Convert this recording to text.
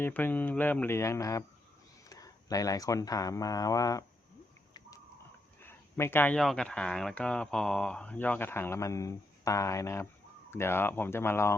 เพิ่งเริ่มเลี้ยงนะครับ หลายๆคนถามมาว่า ไม่กล้าย่อกระถางแล้วก็พอย่อกระถางแล้วมันตายนะครับ เดี๋ยวผมจะมาลอง